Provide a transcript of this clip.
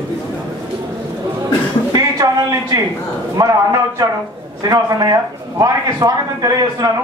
Tea channel నుంచి మన అన్న వచ్చాడు, శ్రీనివాస్ అన్నయ్య, వారికి స్వాగతం తెలియజేస్తున్నాను.